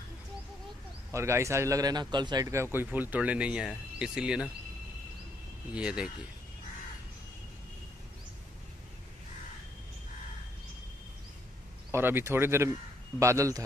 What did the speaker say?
और गाइस आज लग रहा है ना कल साइड का कोई फूल तोड़ने नहीं आया, इसीलिए ना ये देखिए। और अभी थोड़ी देर बादल था।